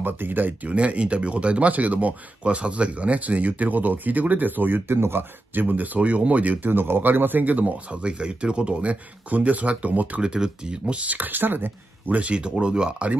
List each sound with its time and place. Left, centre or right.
0.0 s speech: right
0.7 s speech: right
5.6 s speech: right
5.9 s speech: right
7.6 s speech: right
9.3 s speech: right
10.2 s speech: right
11.0 s speech: right
12.1 s speech: right